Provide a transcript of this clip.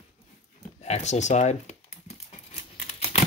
Axle side.